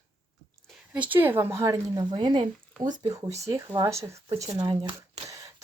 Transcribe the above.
Віщую вам гарні новини, успіх у всіх ваших починаннях.